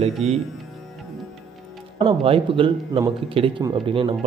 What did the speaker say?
விலகி வாய்ப்புகள் நமக்கு கிடைக்கும் அப்படின்னு நம்ம.